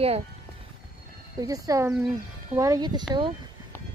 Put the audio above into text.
Yeah, we just wanted you to show.